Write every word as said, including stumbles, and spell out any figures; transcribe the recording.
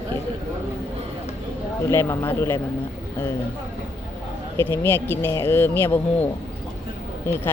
ดูแลมาม่าดูแลมาม่าเออ เฮ็ดให้เมียกินแหน่เออเมียบ่ฮู้ นี่ค่ะ.